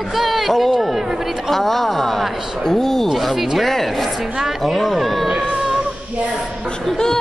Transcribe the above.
Good. Oh. Good job, everybody. Oh, gosh. Ooh, a lift. Do that? Oh. Yes.